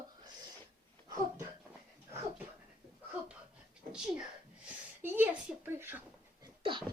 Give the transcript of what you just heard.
Хоп, хоп, хоп, чих. Yes, я прийшов. Так.